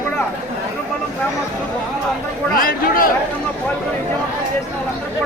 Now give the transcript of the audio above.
కూడా ఎర్రంపాలెం గ్రామస్తులు, భక్తులు అందరూ కూడా కార్యక్రమంలో పాల్గొని విజయవంతం చేసిన వాళ్ళందరూ కూడా.